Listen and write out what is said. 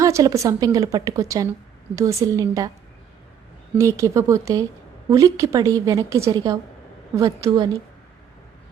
సింహాచలపు సంపెంగలు పట్టుకొచ్చాను దోసిల నిండా. నీకివ్వబోతే ఉలిక్కిపడి వెనక్కి జరిగావు, వద్దు అని.